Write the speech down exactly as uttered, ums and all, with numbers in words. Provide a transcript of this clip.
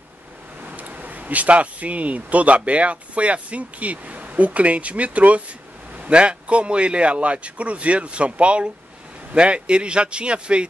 Está assim, todo aberto. Foi assim que o cliente me trouxe, né? Como ele é lá de Cruzeiro, São Paulo, né? Ele já tinha feito.